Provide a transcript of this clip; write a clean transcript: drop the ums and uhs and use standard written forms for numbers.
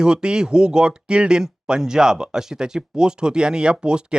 होती, "Who got killed in Punjab" अशी त्याची पोस्ट होती आणि या पोस्ट.